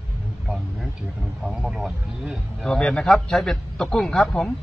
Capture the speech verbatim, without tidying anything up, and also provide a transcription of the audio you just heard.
ขนมปังเนื้อเจอขนมปังบอลอนพี่ ตัวเบ็ดนะครับ ใช้เบ็ดตกกุ้งครับผม